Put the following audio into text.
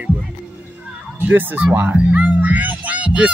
This is why. This